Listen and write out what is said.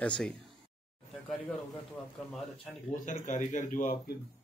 ऐसे ही। कारीगर होगा तो आपका माल अच्छा निकलेगा। वो सर कारीगर जो आपके।